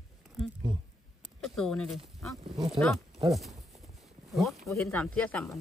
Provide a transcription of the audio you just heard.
นี่ จักโตนี่ดิ เอ้า นี่ เท่าไหร่ เท่าไหร่ โอ้ บ่เห็นซ้ำ เสียซ้ำ